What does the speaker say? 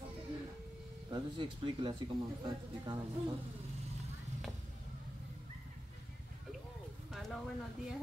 Pero sí, explíquele así como nos está explicando a nosotros. Aló, buenos días.